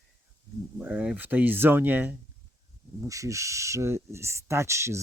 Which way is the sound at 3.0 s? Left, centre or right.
Right.